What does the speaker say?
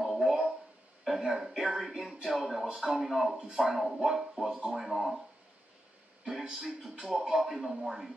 The wall and have every intel that was coming out to find out what was going on. Didn't sleep till 2 o'clock in the morning.